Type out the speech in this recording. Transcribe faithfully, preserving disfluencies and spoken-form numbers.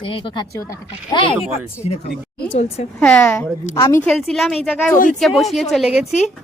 খাচ্ছে ও তাকে খাচ্ছে। চলছে। হ্যাঁ, আমি খেলছিলাম এই জায়গায়, অভিককে বসিয়ে চলে গেছি।